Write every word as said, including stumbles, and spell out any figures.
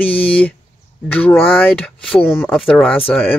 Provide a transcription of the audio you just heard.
The dried form of the rhizome.